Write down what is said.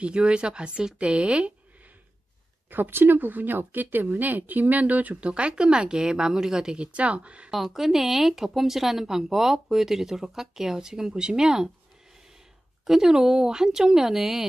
비교해서 봤을 때 겹치는 부분이 없기 때문에 뒷면도 좀 더 깔끔하게 마무리가 되겠죠. 끈에 겹폼질하는 방법 보여드리도록 할게요. 지금 보시면 끈으로 한쪽 면은